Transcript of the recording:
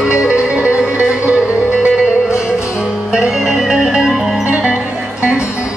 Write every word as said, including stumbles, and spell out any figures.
(no speech)